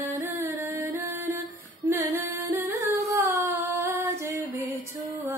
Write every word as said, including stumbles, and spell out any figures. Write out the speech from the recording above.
न न न न न न बाजे बिछुआ।